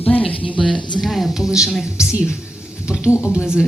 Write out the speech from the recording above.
Берег, ніби зграя полишених псів, в порту облизує.